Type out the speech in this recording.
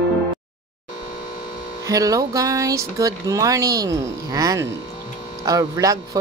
Hello guys, good morning. Yan. Our vlog for